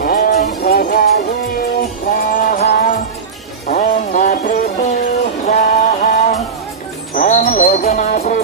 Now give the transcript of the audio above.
ఓం స్వాహా, ఓం మాతృభ్యో స్వాహా, ఓం లోకమాతృ.